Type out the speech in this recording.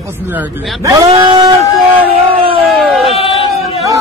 वापस नहीं आएगी।